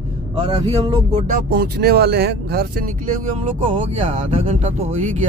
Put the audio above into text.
और अभी हम लोग गोड्डा पहुंचने वाले हैं। घर से निकले हुए हम लोग को हो गया आधा घंटा तो हो ही गया।